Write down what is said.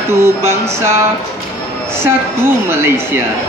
Satu bangsa, satu Malaysia.